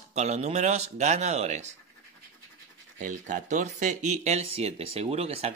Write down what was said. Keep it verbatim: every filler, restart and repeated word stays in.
Con los números ganadores. El catorce y el siete. Seguro que saca.